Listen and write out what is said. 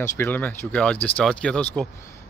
Hospital में, चूँकि आज डिस्चार्ज किया था उसको।